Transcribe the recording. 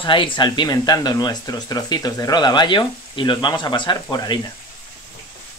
Vamos a ir salpimentando nuestros trocitos de rodaballo y los vamos a pasar por harina.